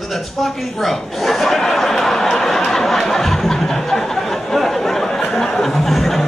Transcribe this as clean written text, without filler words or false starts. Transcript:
That's fucking gross.